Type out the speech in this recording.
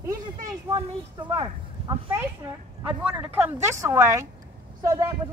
These are things one needs to learn. I'm facing her. I'd want her to come this way so that with